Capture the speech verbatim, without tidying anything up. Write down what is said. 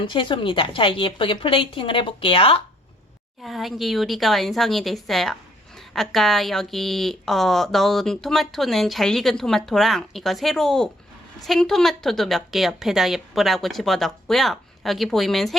채소입니다. 자, 이제 예쁘게 플레이팅을 해볼게요. 자, 이제 요리가 완성이 됐어요. 아까 여기 어, 넣은 토마토는 잘 익은 토마토랑 이거 새로 생토마토도 몇 개 옆에다 예쁘라고 집어넣었고요. 여기 보이면.